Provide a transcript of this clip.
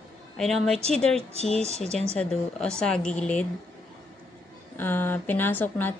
Ayun, may cheddar cheese siya dyan sa gilid. Pinasok natin.